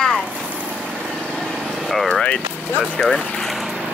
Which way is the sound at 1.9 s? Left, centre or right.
Centre.